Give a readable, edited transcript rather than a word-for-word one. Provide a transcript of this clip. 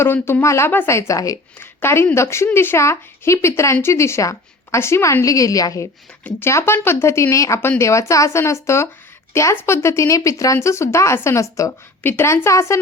करून तुम्हाला बसायचं आहे, कारण दक्षिण दिशा ही पितरांची दिशा अशी मानली गेली आहे. ज्या पण पद्धतीने आपण देवाचं आसन असतं त्याच पद्धतीने पितरांचं सुद्धा आसन असतं. पितरांचं आसन.